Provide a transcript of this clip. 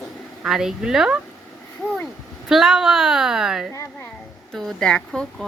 আর এগুলো ফুল, ফ্লাওয়ার। তো দেখো।